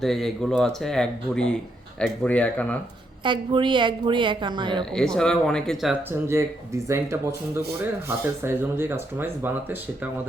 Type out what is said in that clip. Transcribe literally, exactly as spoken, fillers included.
এগুলো আছে এক ভরি, এক ভরি এক আনা। এক ভরি, এক ভরি এক আনা হ্যাঁ, এরকম। এছাড়াও অনেকে চাচ্ছেন যে ডিজাইনটা পছন্দ করে হাতের সাইজ অনুযায়ী কাস্টমাইজ বানাতে, সেটা আমাদের।